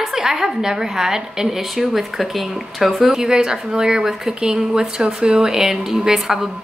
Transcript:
Honestly, I have never had an issue with cooking tofu. If you guys are familiar with cooking with tofu and you guys have a